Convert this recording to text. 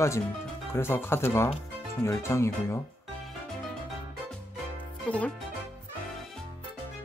가지입니다. 그래서 카드가 총 10장이고요.